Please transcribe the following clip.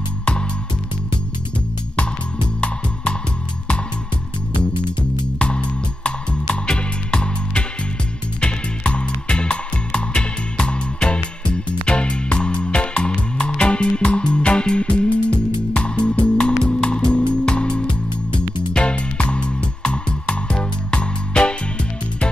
(no speech)